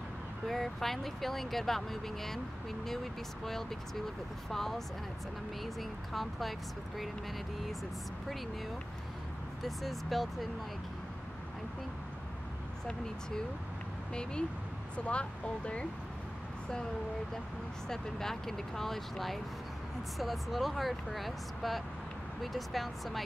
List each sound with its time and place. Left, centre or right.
0.5 s speech: centre
9.6 s speech: centre
12.8 s speech: centre
15.0 s speech: left
17.8 s speech: centre